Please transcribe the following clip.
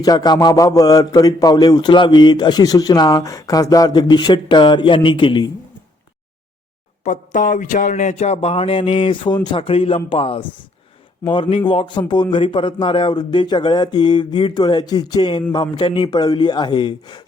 च्या कामाबाबत त्वरित पावले उचलावीत, अशी सूचना खासदार जगदीश शेट्टर यांनी केली. पत्ता विचारण्याच्या बहाण्याने सोनसाखळी लंपास. मॉर्निंग वॉक संपवून घरी परतणाऱ्या वृद्धेच्या गळ्यातील 1.5 तोळ्याची चेन भामट्यांनी पळवली आहे.